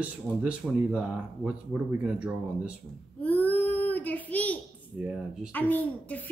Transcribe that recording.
On this one, Eli, what are we going to draw on this one? Ooh, their feet. Yeah, just I mean, their feet.